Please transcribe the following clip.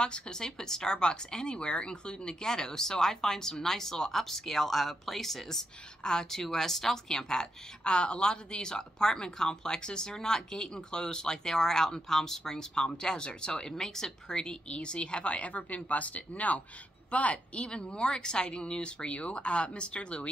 Because they put Starbucks anywhere, including the ghetto. So I find some nice little upscale places to stealth camp at. A lot of these apartment complexes, they're not gate enclosed like they are out in Palm Springs, Palm Desert. So it makes it pretty easy. Have I ever been busted? No. But even more exciting news for you, Mr. Louie.